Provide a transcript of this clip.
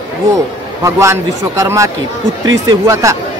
वो भगवान विश्वकर्मा की पुत्री से हुआ था।